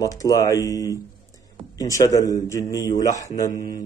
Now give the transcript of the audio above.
مطلعي. انشد الجني لحنا.